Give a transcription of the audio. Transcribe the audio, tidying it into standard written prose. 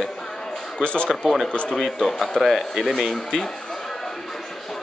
Questo scarpone è costruito a tre elementi.